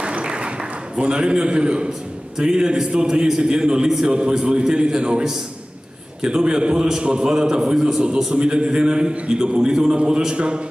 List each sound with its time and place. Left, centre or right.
0.0 s a sound: right
0.9 s a man's voice: right
6.2 s a man's voice: right